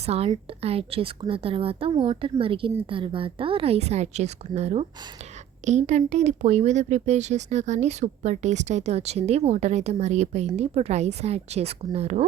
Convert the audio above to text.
Salt add చేసుకున్న తర్వాత water మరిగిన తర్వాత రైస్ యాడ్ చేసుకున్నారు. ఏంటంటే ఇది పొయ్యి మీద ప్రిపేర్ చేసినా కానీ సూపర్ టేస్ట్ అయితే వచ్చింది. వాటర్ అయితే మరిగిపోయింది. ఇప్పుడు రైస్ యాడ్ చేసుకున్నారు.